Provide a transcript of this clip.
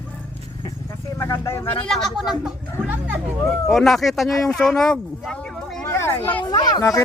Kasi maganda yung Bumili lang ako ng ulam na. O, nakita nyo yung sunog? Nakita.